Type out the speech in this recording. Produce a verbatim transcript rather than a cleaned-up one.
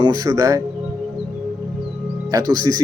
পরামর্শ দেয়, এত সিসি।